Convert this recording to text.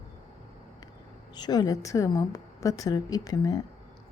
Şöyle tığımı batırıp ipimi.